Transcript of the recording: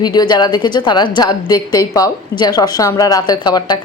Video যারা দেখেছো তারা যা দেখতেই পাও যে সবসময় আমরা রাতের খাবারটা।